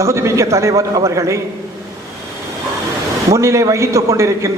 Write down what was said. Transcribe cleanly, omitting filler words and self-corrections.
தகுதிமிக்க தலைவர் அவர்களே, முன்னிலை வகித்துக் கொண்டிருக்கின்ற.